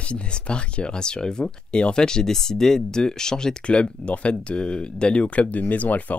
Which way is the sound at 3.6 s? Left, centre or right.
Left.